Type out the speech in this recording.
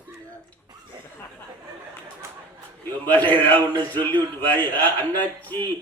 இவன் பாட்டு ஏதாவது ஒன்று சொல்லி விட்டு பாரு. அண்ணாச்சி.